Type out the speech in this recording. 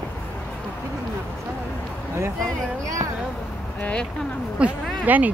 Uy, ya ni.